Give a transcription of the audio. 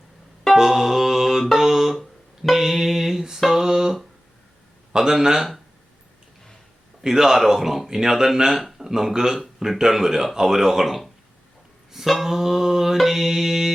പ ദ നി സ. അതന്നെ ഇത് ആരോഹണം. ഇനി അതന്നെ നമുക്ക് റിട്ടേൺ വരിക, അവരോഹണം. സ നി.